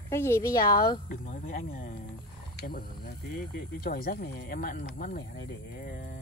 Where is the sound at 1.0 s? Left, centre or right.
Left.